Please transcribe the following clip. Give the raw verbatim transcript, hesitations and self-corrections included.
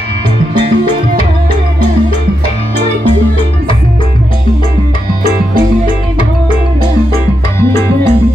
Macam sampean.